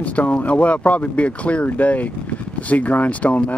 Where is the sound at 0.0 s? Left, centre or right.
Left.